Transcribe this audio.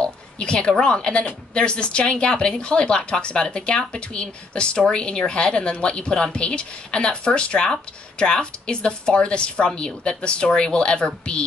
You can't go wrong. And then there's this giant gap, and I think Holly Black talks about it, the gap between the story in your head and then what you put on page. And that first draft is the farthest from you that the story will ever be.